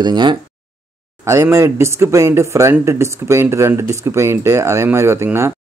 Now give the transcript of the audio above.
இருக்குதுங்க. அதே மாதிரி disc paint, front disc paint, ரெண்டு டிஸ்க் பெயிண்ட்டு. அதே மாதிரி பார்த்திங்கன்னா.